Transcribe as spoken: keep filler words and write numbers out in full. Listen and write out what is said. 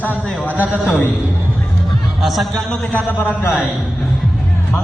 Saan tayo? Ada datoy. Uh, sagano ti kada barangay.